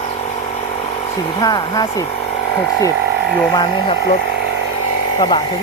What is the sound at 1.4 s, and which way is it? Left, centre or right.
Speech, centre.